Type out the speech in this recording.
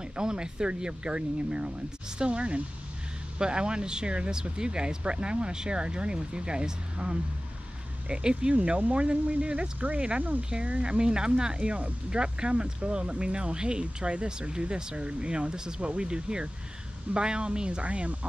Only my third year of gardening in Maryland. Still learning. But I wanted to share this with you guys. Brett and I want to share our journey with you guys. If you know more than we do, that's great. I don't care. I mean, I'm not, you know, drop comments below and let me know, hey, try this or do this, or, you know, this is what we do here. By all means, I am